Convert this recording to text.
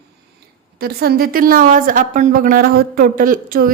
तर संधीतील नाव आज आपण बघणार आहोत टोटल 24.